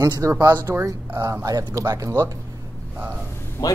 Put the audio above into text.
Into the repository. I'd have to go back and look. My